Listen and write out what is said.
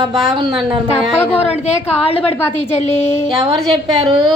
బాగుందన్నారు మా కప్పల కూర వండితే కాళ్ళు పడిపోతాయి చెల్లి. ఎవరు చెప్పారు?